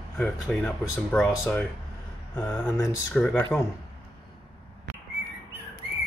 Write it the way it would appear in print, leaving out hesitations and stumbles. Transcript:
Clean up with some Brasso, and then screw it back on.